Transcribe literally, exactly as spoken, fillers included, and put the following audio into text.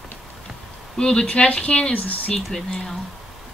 Ooh, the trash can is a secret now.